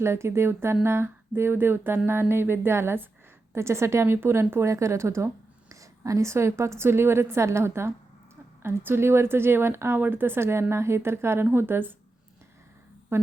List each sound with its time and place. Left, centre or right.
0.0 s a woman's voice: right